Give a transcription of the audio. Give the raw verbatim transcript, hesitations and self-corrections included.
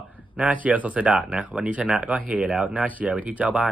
น่าเชียร์โซเซดานะ วันนี้ชนะก็เฮแล้วน่าเชียร์ไปที่เจ้าบ้าน